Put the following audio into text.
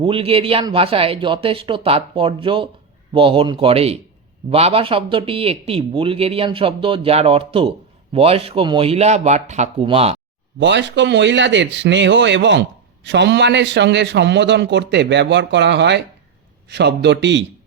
Bulgarian ভাষায় যথেষ্ট তাৎপর্য বহন করে। বাবা শব্দটি একটি বুলগেরিয়ান শব্দ যার অর্থ বয়স্ক মহিলা বা ঠাকুমা। বয়স্ক মহিলাদের স্নেহ এবং সম্মানের সঙ্গে সম্বোধন করতে ব্যবহার করা হয় শব্দটি।